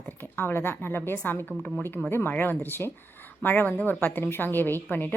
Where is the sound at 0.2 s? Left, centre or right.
Left.